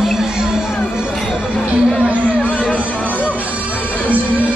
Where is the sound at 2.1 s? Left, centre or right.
Right.